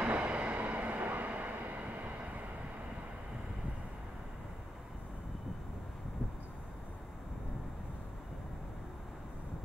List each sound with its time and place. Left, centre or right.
0.0 s vehicle: right